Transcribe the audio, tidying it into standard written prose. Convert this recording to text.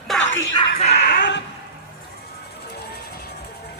Makiakap!